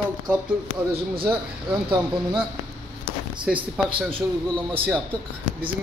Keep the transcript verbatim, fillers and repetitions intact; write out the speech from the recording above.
Captur aracımıza ön tamponuna sesli park sensörü uygulaması yaptık. Bizim